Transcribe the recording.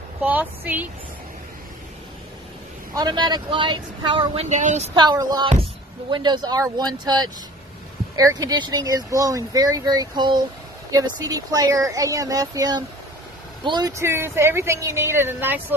Cloth seats, automatic lights, power windows, power locks. The windows are one touch. Air conditioning is blowing very, very cold. You have a CD player, AM, FM, Bluetooth, everything you need in a nice little